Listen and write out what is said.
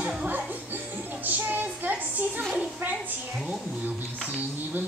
It sure is good to see so many friends here. Oh, we'll be seeing even